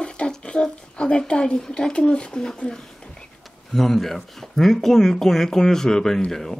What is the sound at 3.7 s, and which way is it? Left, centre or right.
Speech, centre.